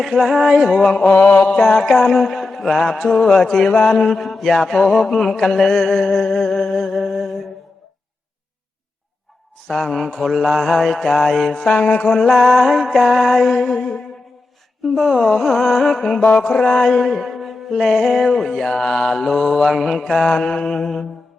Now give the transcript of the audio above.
คลายห่วงออกจากกันตราบชั่วชีวันอย่าพบกันเลย สั่งคนหลายใจ สั่งคนหลายใจ บ่ฮักบ่ใคร แล้วอย่าลวงกัน